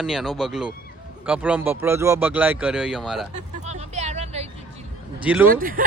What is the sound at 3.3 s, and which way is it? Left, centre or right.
Vehicle, centre.